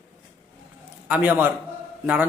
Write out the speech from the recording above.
আমি আমার নারায়ণ।